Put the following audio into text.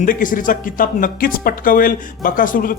हिंदकेसरीचा किताब नक्कीच पटकावेल. बकासूर.